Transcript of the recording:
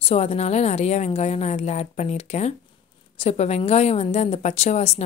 So அதனால் நிறையா வெங்காயம் நான் இதில் ஆட் பண்ணியிருக்கேன். ஸோ இப்போ வெங்காயம் வந்து அந்த பச்சை வாசனை.